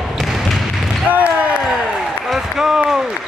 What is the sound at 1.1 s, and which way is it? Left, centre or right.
Basketball bounce, right.